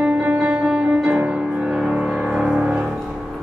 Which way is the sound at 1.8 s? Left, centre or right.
Centre.